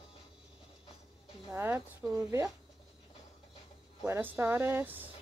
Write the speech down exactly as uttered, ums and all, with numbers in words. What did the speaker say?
That's Rubia. Buenas tardes.